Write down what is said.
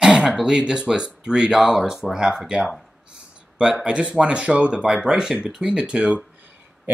I believe this was $3 for a half a gallon. But I just want to show the vibration between the two.